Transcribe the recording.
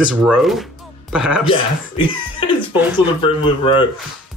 This roe, perhaps? Yes, it's full to the brim with roe.